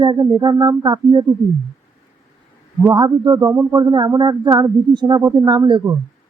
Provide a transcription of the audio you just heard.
একজন নেতার নাম তাতিয়া টুপি। মহাবিদ্রোহ দমন করেছিল এমন একজন ব্রিটিশ সেনাপতির নাম লেখো।